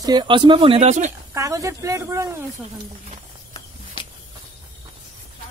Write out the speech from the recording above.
অসীমা বোন, এটা আসবে। কাগজের প্লেটগুলো নিয়ে এসো ওখান থেকে।